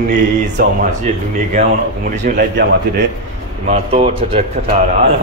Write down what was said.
နေဆောင်မှာရှိတဲ့လူနေခန်းပေါ့နော် accommodation လိုက်ပြမှာဖြစ်တယ်။ဒီမှာတော့ထက်ထက်ခတ်ထားတာ။